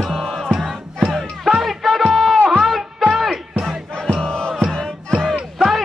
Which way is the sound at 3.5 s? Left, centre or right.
Centre.